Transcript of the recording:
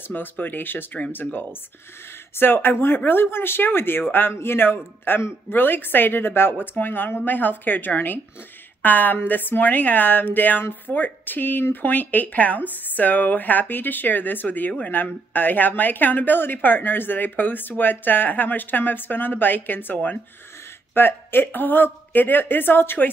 Most bodacious dreams and goals. So I really want to share with you, I'm really excited about what's going on with my healthcare journey. This morning I'm down 14.8 pounds, so happy to share this with you. And I have my accountability partners that I post how much time I've spent on the bike and so on. But it is all choice.